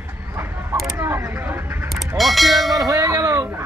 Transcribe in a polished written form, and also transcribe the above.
অস্থির একবার হয়ে গেল।